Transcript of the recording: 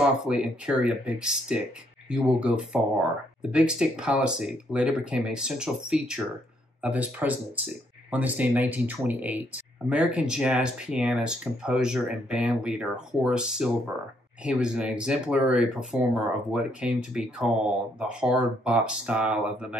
Softly and carry a big stick. You will go far. The big stick policy later became a central feature of his presidency. On this day in 1928, American jazz pianist, composer, and bandleader Horace Silver. He was an exemplary performer of what came to be called the hard bop style of the